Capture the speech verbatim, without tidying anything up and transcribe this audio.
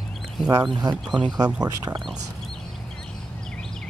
The Loudoun Hunt Pony Club Horse Trials.